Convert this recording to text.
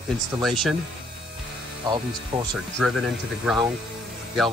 Installation. All these posts are driven into the ground.